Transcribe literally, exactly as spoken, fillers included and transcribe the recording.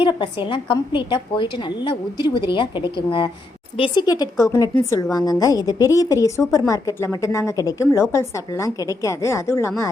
ஈரப்பசையெல்லாம் கம்ப்ளீட்டாக போயிட்டு நல்லா உதிரி உதிரியாக கிடைக்குங்க. டெசிகேட்டட் கோகோனட்னு சொல்லுவாங்கங்க. இது பெரிய பெரிய சூப்பர் மார்க்கெட்டில் மட்டும்தாங்க கிடைக்கும். லோக்கல் ஷாப்லாம் கிடைக்காது. அதுவும் இல்லாமல்.